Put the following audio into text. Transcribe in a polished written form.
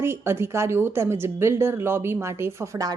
અધિકારીઓ તેમજ builder lobby માટે ફફડાટ.